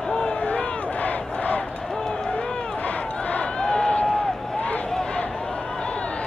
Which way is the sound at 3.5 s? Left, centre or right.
Left.